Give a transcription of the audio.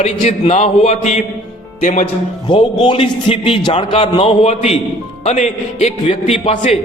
પરિચિત ના હોવાથી તેમજ ભૌગોલિક સ્થિતિ જાણકાર ન હોવાથી અને એક વ્યક્તિ પાસે.